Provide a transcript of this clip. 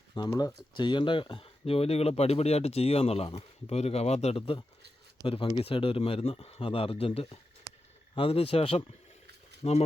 നമ്മൾ ചെയ്യേണ്ട ജോലികൾ പടിപടിയായിട്ട് ചെയ്യുക എന്നുള്ളതാണ്. ഇപ്പോൾ ഒരു കവാത്തെടുത്ത് ഒരു ഫംഗിസൈഡ്, ഒരു മരുന്ന്, അത് അർജൻറ്റ്. അതിന് ശേഷം നമ്മൾ.